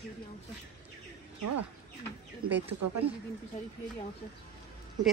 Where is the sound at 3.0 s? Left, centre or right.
Centre.